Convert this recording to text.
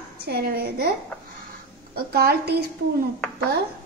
ചിരവിയത്, 1/4 teaspoon ഉപ്പ്.